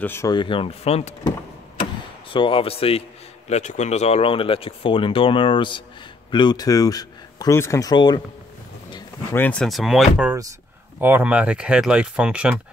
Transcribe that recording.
Just show you here on the front. So obviously electric windows all around, electric folding door mirrors, Bluetooth, cruise control, rain sensing wipers, automatic headlight function.